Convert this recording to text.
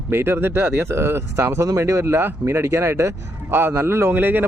Bait എറിഞ്ഞിട്ട് അധികം താമസമൊന്നും വേണ്ടി വരില്ല മീൻ അടിക്കാനായിട്ട്. നല്ല ലോങ്ങിലേക്ക് തന്നെ.